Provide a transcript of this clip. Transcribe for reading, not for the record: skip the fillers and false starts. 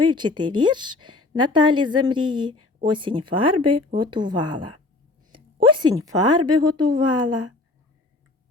Вивчити вірш Наталі Замрії "Осінь фарби готувала". Осінь фарби готувала.